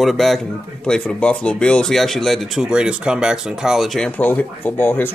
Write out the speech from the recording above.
Quarterback and played for the Buffalo Bills. He actually led the two greatest comebacks in college and pro football history.